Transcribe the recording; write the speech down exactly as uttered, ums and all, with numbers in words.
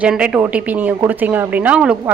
Generate OTP நீங்கள் கொடுத்தீங்க அப்படின்னா உங்களுக்கு.